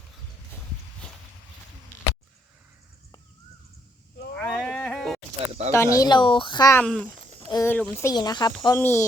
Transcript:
ตอนนี้เราข้ามหลุมสี่นะครับ เพราะมี